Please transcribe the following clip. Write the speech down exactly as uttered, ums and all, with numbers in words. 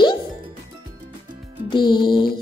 This.